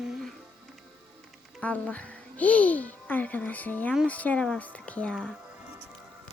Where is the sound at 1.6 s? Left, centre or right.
Left.